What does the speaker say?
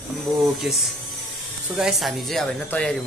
अम्बो case. So guys, हामी चाहिँ अब होइन तयारी।